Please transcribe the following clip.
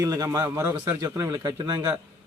మరొకసారి చెప్తున్నా, వీళ్ళు కఠినంగా.